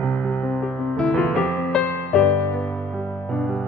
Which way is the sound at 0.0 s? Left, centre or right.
Left.